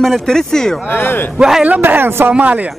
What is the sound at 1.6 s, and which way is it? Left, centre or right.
Speech, right.